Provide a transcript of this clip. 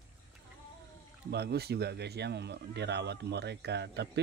Bagus juga guys ya dirawat mereka. Tapi